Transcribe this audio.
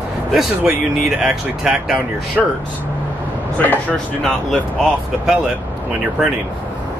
This is what you need to actually tack down your shirts so your shirts do not lift off the pellet when you're printing.